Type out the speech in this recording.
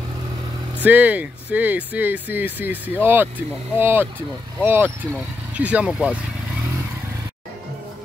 Sì, sì, sì, sì, sì, sì, ottimo, ottimo, ottimo. Ci siamo quasi.